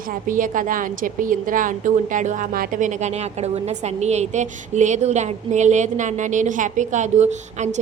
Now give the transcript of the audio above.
హ్యాపీయే కదా అని చెప్పి ఇంద్ర అంటూ ఉంటాడు. ఆ మాట వినగానే అక్కడ ఉన్న సన్నీ అయితే లేదు లేదు నాన్న, నేను హ్యాపీ కాదు అని.